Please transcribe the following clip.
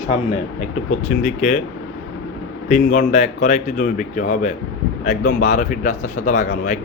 সামনে একটু পশ্চিম দিকে 3 ঘন্টা এক করা একটি জমি বিক্রি হবে, একদম 12 ফিট রাস্তার সাথে লাগানো।